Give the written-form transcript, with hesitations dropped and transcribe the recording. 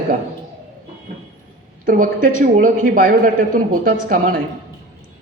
का? तर वक्त्याची ओळख ही बायोडाट्यातून होताच कामा नये.